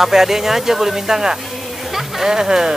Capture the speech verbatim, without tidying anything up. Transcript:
H P adeknya aja boleh minta nggak?